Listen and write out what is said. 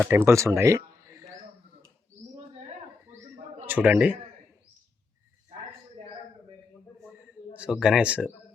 Temples ఉన్నాయి చూడండి. So Ganesh.